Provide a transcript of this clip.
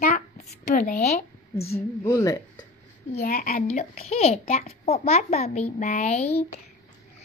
That's Bullet. Bullet. Yeah, and look here, that's what my mummy made.